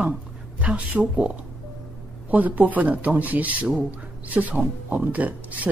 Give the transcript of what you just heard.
它蔬果或者部分的东西食物是从我们的。